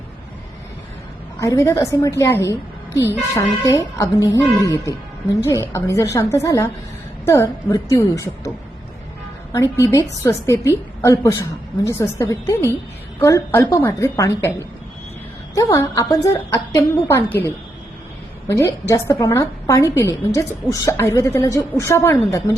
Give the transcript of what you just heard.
आयुर्वेदात असे म्हटले आहे की शांते अग्निही म्रियते, म्हणजे अग्नी जर शांत झाला तर मृत्यू येऊ शकतो. आणि पिबेत स्वस्थेपी अल्पशः, म्हणजे स्वस्थ व्यक्तींनी अल्पमात्रेत पाणी प्यावे. तेव्हा आपण जर अत्यंबुपान केले, म्हणजे जास्त प्रमाणात पाणी पिले, म्हणजेच आयुर्वेदात त्याला जे उषापान म्हणतात, म्हणजे.